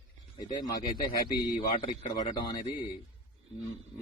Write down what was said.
అయితే మాకైతే happy water ఇక్కడ పడటం అనేది.